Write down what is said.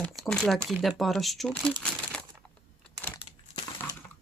В комплекті йде пара щупів.